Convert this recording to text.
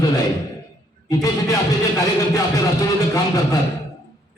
आहे. तिथे जिथे आपले जे कार्यकर्ते आपल्या राष्ट्रवादीचं काम करतात.